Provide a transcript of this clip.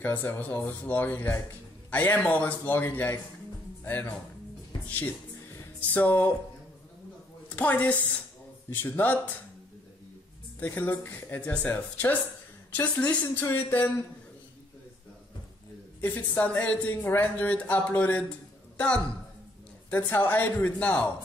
Because I was always vlogging like, I am always vlogging like, I don't know, shit. So, the point is, you should not take a look at yourself. Just listen to it, then if it's done editing, render it, upload it, done. That's how I do it now.